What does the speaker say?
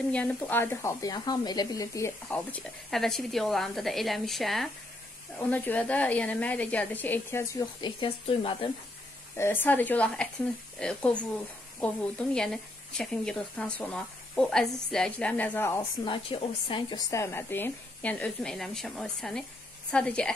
Yəni bu adi haldır, yəni hamı elə bildiyi haldır ki, əvvəlki videolarımda da eləmişəm. Ona görə də yəni mənə elə gəldi ki, ehtiyac yoxdur, ehtiyac duymadım. Sadəcə olaraq ətimi qovurdum, yəni kəfini yığdıqdan sonra o əziz izləyicilərim nəzərə alsınlar ki, o hissəni göstərmədim. Yəni özüm eləmişəm o hissəni. Sadəcə.